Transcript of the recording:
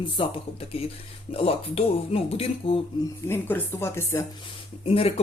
З запахом такий лак. Ну, в будинку ним користуватися не рекомендую.